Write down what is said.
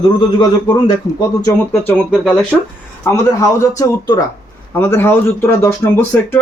দ্রুত যোগাযোগ করুন। দেখুন কত চমৎকার চমৎকার কালেকশন। আমাদের হাউস হচ্ছে উত্তরা, আমাদের হাউস উত্তরা 10 নম্বর সেক্টর।